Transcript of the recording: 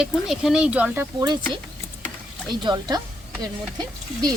দেখুন এখানে এই জলটা পড়েছে, এই জলটা এর মধ্যে দিয়ে।